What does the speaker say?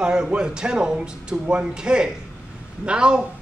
10 ohms to 1K. Now